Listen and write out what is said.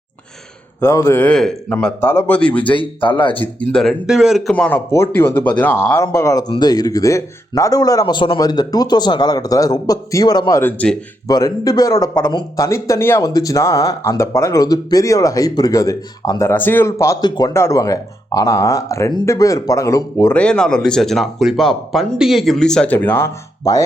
அதாவது நம்ம தளபதி விஜய், தல அஜித் இந்த ரெண்டு பேருக்குமான போட்டி வந்து பார்த்திங்கன்னா ஆரம்ப காலத்துலேருந்தே இருக்குது. நடுவில் நம்ம சொன்ன மாதிரி இந்த 2000 காலகட்டத்தில் ரொம்ப தீவிரமாக இருந்துச்சு. இப்போ ரெண்டு பேரோட படமும் தனித்தனியாக வந்துச்சுன்னா அந்த படங்கள் வந்து பெரிய அளவில் ஹைப் இருக்காது. அந்த ரசிகர்கள் பார்த்து கொண்டாடுவாங்க. ஆனால் ரெண்டு பேர் படங்களும் ஒரே நாள் ரிலீஸ் ஆச்சுன்னா, குறிப்பாக பண்டிகைக்கு ரிலீஸ் ஆச்சு அப்படின்னா.